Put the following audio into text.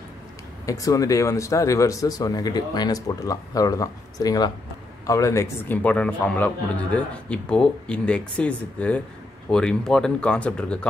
X வந்துட்டு ஏ வந்துச்சுன்னா reverse, so negative minus போட்டுடலாம், அவ்வளோதான். சரிங்களா? அவ்வளோ இந்த எக்ஸசைஸ்க்கு இம்பார்ட்டன்ட் ஃபார்முலா முடிஞ்சுது. இப்போது இந்த எக்ஸசைஸுக்கு ஒரு இம்பார்ட்டன்ட் கான்செப்ட் இருக்குது.